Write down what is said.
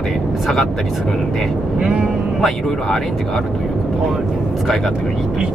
で下がったりするんで、まあいろいろアレンジがあるということで、使い勝手がいいと。いい。